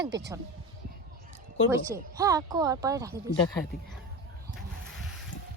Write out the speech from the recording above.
পেছন। করবো? হয়েছে, হ্যাঁ, কর, পরে রাখি দিস. দেখা এদিকে।